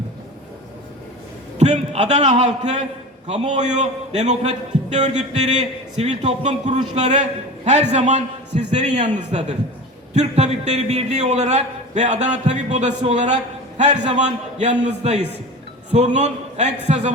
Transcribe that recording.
Tüm Adana halkı, kamuoyu, demokratik kitle örgütleri, sivil toplum kuruluşları her zaman sizlerin yanınızdadır. Türk Tabipleri Birliği olarak ve Adana Tabip Odası olarak her zaman yanınızdayız. Sorunun en kısa zamanda